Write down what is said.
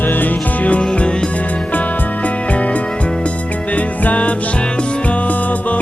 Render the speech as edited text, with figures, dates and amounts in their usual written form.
Szczęściu mym, by zawsze z tobą.